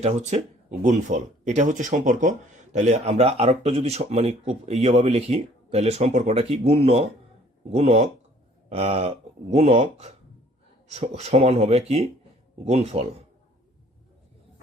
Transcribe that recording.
এটা হচ্ছে গুণফল। এটা হচ্ছে সম্পর্ক। তাহলে আমরা আরেকটা যদি মানে খুব ইয়েভাবে লিখি, তাহলে সম্পর্কটা কি? গুণক সমান হবে কি? গুণফল।